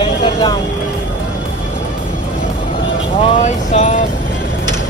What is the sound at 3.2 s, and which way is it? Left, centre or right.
Vehicle, centre.